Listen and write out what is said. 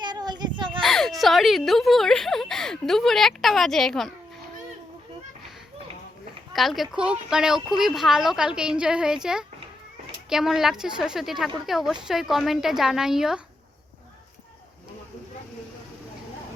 Sorry, দুপুর দুপুর 1টা বাজে এখন। কালকে খুব মানে খুবই ভালো কালকে এনজয় হয়েছে। কেমন লাগছে সরস্বতী ঠাকুরকে অবশ্যই কমেন্টে জানাইও।